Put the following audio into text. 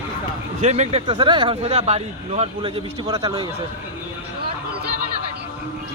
সে মেঘ দেখতেছে রে, এখন সোজা বাড়ি লোহার পুলে যে বৃষ্টি পড়া চালু হয়ে গেছে। যাবে না বাড়ি।